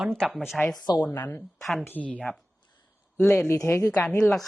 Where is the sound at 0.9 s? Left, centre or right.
Left.